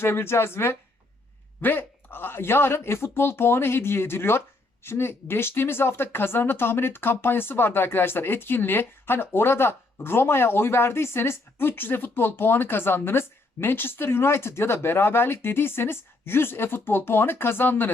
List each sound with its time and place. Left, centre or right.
0.0 s speech: left